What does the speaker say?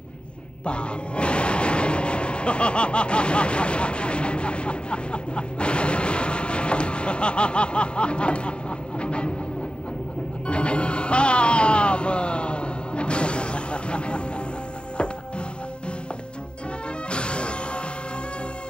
Pare. Pare.